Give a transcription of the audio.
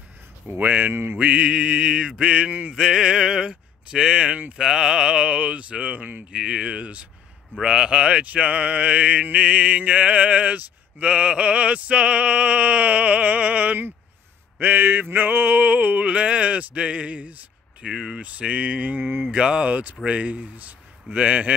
When we've been there 10,000 years, bright shining as the sun, they've no less days to sing God's praise than